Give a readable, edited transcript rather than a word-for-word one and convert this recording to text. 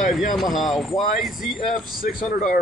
Yamaha YZF 600R.